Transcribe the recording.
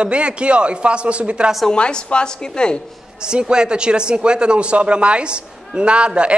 Bem aqui, ó, e faço uma subtração mais fácil que tem. 50 tira 50, não sobra mais nada.